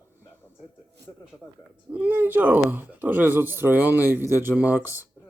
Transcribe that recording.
No i działa. To, że jest odstrojony i widać, że max.